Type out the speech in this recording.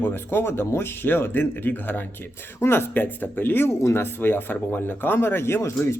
Обов'язково дамо ще один рік гарантії. У нас 5 стапелів, у нас своя фарбувальна камера, є можливість.